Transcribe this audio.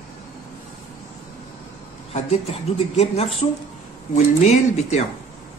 حددت حدود الجيب نفسه والميل بتاعه.